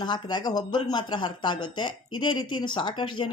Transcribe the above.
ಹಾಕಿದಾಗ ಒಬ್ರಿಗೆ ಮಾತ್ರ ಅರ್ಥ ಆಗುತ್ತೆ. ಇದೇ ರೀತಿ ಇನ್ನು ಸಾಕಷ್ಟು ಜನ.